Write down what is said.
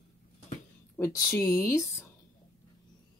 With cheese.